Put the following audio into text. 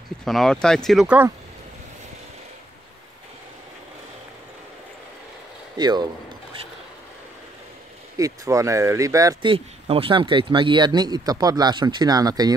Itt van Altáj Ciluka. Jó van, papuska. Itt van Liberty. Na most nem kell itt megijedni, itt a padláson csinálnak egy